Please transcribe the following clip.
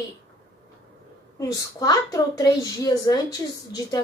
Uns 4 ou 3 dias antes de ter